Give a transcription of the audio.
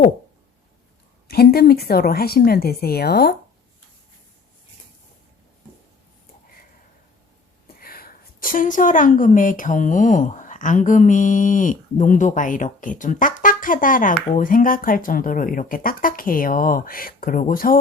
핸드믹서로 하시면 되세요. 춘설앙금의 경우 앙금이 농도가 이렇게 좀 딱딱하다라고 생각할 정도로 이렇게 딱딱해요. 그리고